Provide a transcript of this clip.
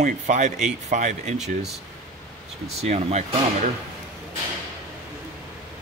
0.585 inches, as you can see on a micrometer.